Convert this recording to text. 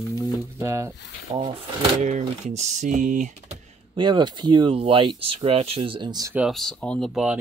Move that off there. We can see we have a few light scratches and scuffs on the body.